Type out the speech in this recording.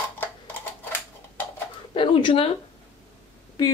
Ben ucuna büyük